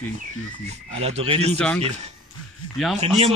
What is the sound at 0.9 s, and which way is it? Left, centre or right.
Speech, centre.